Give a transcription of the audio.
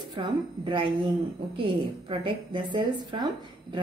From drying. Okay, protect the cells from